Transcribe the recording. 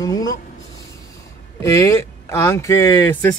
1 e anche se